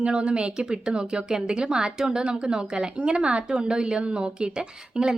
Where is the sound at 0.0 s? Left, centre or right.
Right.